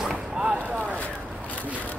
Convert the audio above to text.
Ah, sorry.